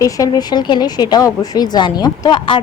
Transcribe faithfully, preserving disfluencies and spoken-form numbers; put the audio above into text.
Special special খেলে সেটাও অবশ্যই জানিও। তো।